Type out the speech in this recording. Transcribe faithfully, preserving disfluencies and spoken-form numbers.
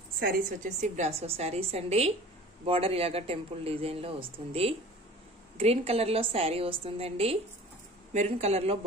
శారీస్ వచ్చేసి బ్రాసో శారీస్ అండి. బార్డర్ ఇలాగా టెంపుల్ డిజైన్లో వస్తుంది. గ్రీన్ కలర్లో శారీ వస్తుందండి. మెరూన్ కలర్లో.